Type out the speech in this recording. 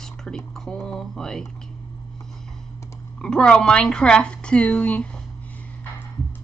Pretty cool, like, bro, Minecraft 2.